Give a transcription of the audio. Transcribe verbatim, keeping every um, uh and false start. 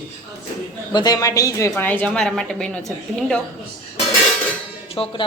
બધા માટે એ જ હોય, પણ આજે અમારા માટે બન્યો છે ભીંડો. છોકરા.